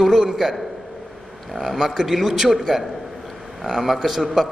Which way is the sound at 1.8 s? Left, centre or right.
Centre.